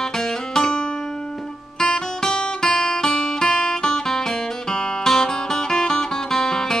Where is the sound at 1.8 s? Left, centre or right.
Centre.